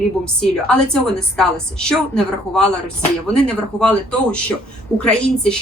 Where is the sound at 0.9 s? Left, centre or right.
Centre.